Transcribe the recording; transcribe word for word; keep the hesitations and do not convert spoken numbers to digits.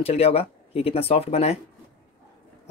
चल गया होगा कि कितना सॉफ्ट बना है।